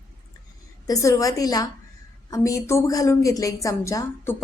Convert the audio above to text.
तर सुरुवातीला मी तूप घालून घेतले 1 चमचा.